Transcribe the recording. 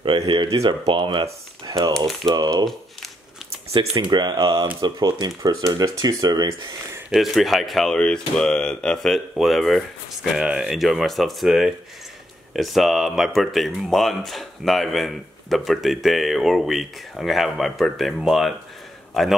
Right here. These are bomb as hell. So 16 grams of protein per serving. There's 2 servings. It is pretty high calories, but F it, whatever. Just gonna enjoy myself today. It's my birthday month, not even the birthday day or week. I'm gonna have my birthday month. I know.